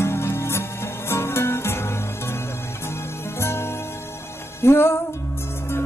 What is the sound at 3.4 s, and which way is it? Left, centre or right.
Music, left.